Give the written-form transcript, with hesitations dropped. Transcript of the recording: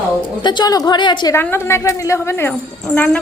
তা চলো, ঘরে আছে, রান্না তো ন্যাকড়া নিলে হবে না, রান্না।